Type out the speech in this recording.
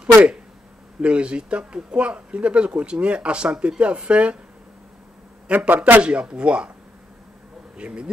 Après le résultat, pourquoi l'UDPS continue à s'entêter à faire un partage ya pouvoir? Je me dis.